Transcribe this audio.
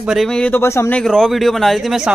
भरे हुए। ये तो बस हमने एक रॉ वीडियो बना दी थी। मैं।